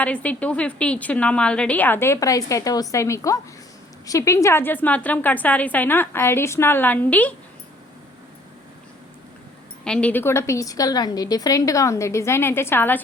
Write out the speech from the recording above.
శారీస్ది 250 ఇచ్చున్నాం already, అదే ప్రైస్కి అయితే వస్తాయి మీకు. షిప్పింగ్ ఛార్జెస్ మాత్రం కట్ శారీస్ అయినా అడిషనల్ అండి. అండ్ ఇది కూడా పీచ్ కలర్ అండి, డిఫరెంట్గా ఉంది డిజైన్ అయితే చాలా.